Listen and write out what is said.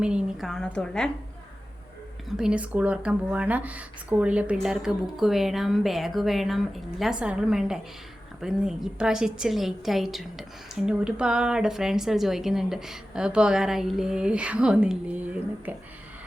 ഇനി കാണത്തുള്ളേ. അപ്പോൾ ഇനി സ്കൂൾ തുറക്കാൻ പോവാണ്. സ്കൂളിലെ പിള്ളേർക്ക് ബുക്ക് വേണം, ബാഗ് വേണം, എല്ലാ സാധനങ്ങളും വേണ്ടേ. അപ്പോൾ ഇന്ന് ഇപ്രാവശ്യം ഇച്ചിരി ലേറ്റായിട്ടുണ്ട്. എന്റെ ഒരുപാട് ഫ്രണ്ട്സുകൾ ചോദിക്കുന്നുണ്ട്, പോകാറായില്ലേ, പോകുന്നില്ലേ എന്നൊക്കെ.